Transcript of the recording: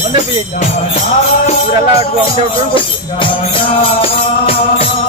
ಒಂದೇ ಪೂಜೆ ಇವರೆಲ್ಲ ಅಂಗಡಿ ಕೊಡ್ತೀವಿ.